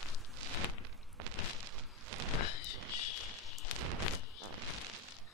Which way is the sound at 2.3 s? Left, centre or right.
Left.